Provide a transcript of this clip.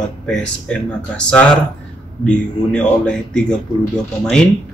PSM Makassar dihuni oleh 32 pemain.